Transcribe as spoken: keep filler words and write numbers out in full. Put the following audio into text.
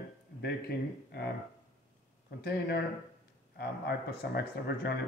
Baking um, container. Um, I put some extra virgin olive.